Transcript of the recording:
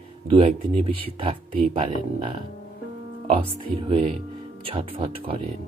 দু একদিনের বেশি থাকতেই পারেন না, অস্থির হয়ে ছটফট করেন।